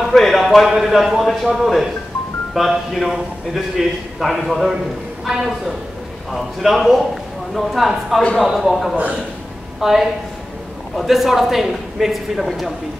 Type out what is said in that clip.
Afraid appointment is at rather short notice. But, you know, in this case, time is rather urgent. I know, sir. Sit down, Bo. No, thanks. I would rather walk about. This sort of thing makes me feel a bit jumpy.